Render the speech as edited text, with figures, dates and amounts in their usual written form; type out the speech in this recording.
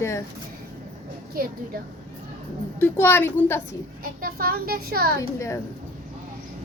কে দুইটা? তুই ক, আমি গুনতাছি। একটা ফাউন্ডেশন। তিনটা।